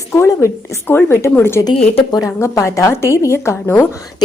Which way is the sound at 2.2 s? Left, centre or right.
Left.